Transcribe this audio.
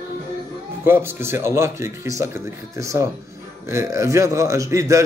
Pourquoi? Parce que c'est Allah qui a écrit ça, qui a décrété ça. Et elle viendra.